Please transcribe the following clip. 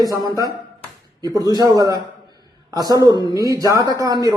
సమంత, ఇప్పుడు చూసావు కదా, అసలు నీ జాతకాన్ని.